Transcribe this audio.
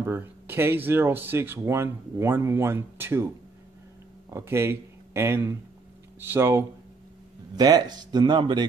K061112. Okay, and so that's the number they